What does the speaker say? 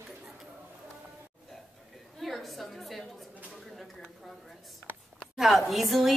Here are some examples of the Booker Nooker in progress. How easily